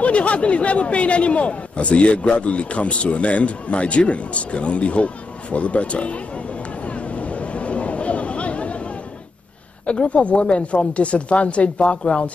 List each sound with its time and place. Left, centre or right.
0.0 s a man's voice: left
9.8 s speech: left